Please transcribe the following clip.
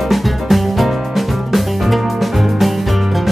(no speech)